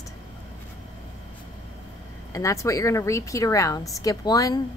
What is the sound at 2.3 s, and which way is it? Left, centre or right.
A woman's voice, centre.